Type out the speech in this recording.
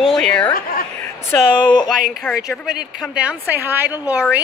Here. So I encourage everybody to come down and say hi to Lori.